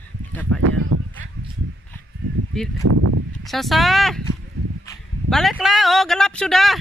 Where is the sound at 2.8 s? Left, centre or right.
Right.